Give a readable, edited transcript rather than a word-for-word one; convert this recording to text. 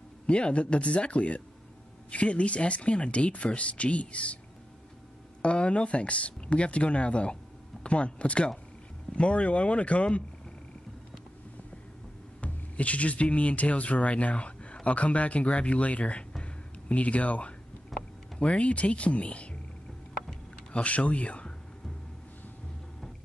Yeah, that's exactly it. You could at least ask me on a date first, jeez. No thanks. We have to go now, though. Come on, let's go. Mario, I want to come. It should just be me and Tails for right now. I'll come back and grab you later. We need to go. Where are you taking me? I'll show you.